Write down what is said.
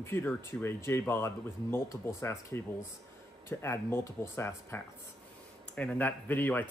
Computer to a JBOD, but with multiple SAS cables to add multiple SAS paths. And in that video, I